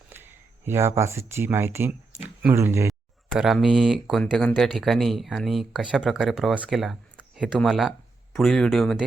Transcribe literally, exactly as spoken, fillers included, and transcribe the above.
या पासेसची माहिती मिळून जाईल. तर आम्ही कोणत्या कोणत्या ठिकाणी आणि कशा प्रकारे प्रवास केला हे तुम्हाला पुढील व्हिडिओमध्ये.